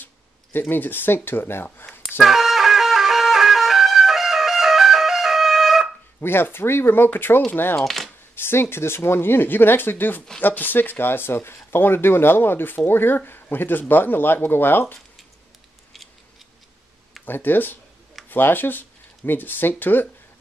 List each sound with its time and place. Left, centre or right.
0.0 s speech: left
2.1 s music: centre
6.2 s speech: left
7.8 s speech: centre
8.4 s speech: left
17.2 s speech: left